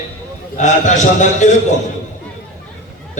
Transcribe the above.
তার সন্তান এরকম।